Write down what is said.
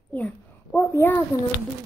Yeah, what we are going to be